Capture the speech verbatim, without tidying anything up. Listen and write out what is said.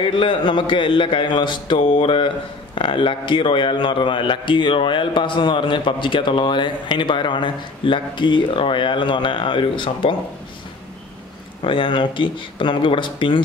സൈഡിൽ നമുക്ക് എല്ലാ കാര്യങ്ങളും സ്റ്റോറ്, ലക്കി റോയാൽ എന്ന് പറയുന്നത് lucky royal pass എന്ന് പറഞ്ഞ് പബ്ജിക്കകത്തുള്ള പോലെ അതിന് പകരമാണ് ലക്കി റോയാൽ എന്ന് പറഞ്ഞ ആ ഒരു സംഭവം. അപ്പോൾ ഞാൻ നോക്കി. ഇപ്പം നമുക്കിവിടെ സ്പിൻ.